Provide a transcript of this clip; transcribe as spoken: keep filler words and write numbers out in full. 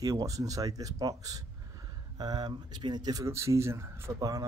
Hear what's inside this box. Um, it's been a difficult season for Barnardo's.